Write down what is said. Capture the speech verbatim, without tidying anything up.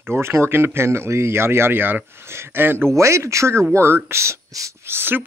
Doors can work independently, yada, yada, yada. And the way the trigger works is super